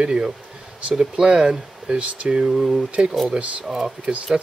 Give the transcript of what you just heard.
Video. So the plan is to take all this off because that's